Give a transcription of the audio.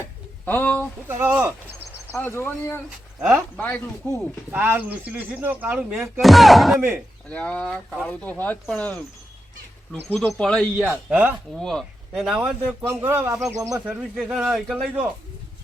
હો. શું કરો? આ જોવાની યાર. હા. બાઈક લુખું. આ લુસી લુસી નો કાળું મેચ કરી નાખ્યું તમે. અરે આ કાળું તો હોત પણ લુખું તો પડે યાર. હા. ઉવ્વ. એ ના હોય તો એક કામ કરો, આપણા ગામમાં સર્વિસ સ્ટેશન હોય, એકલ લઈ જાઓ.